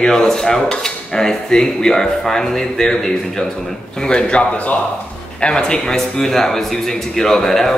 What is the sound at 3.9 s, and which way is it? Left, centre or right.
Speech, centre.